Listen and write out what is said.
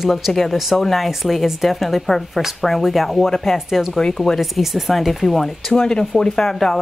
Look together so nicely. It's definitely perfect for spring. We got water pastels, girl. You could wear this Easter Sunday if you wanted. $245.